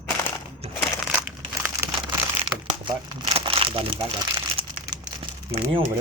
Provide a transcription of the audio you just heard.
สะบัด สะบัดในปากก่อน มันเหนียวไป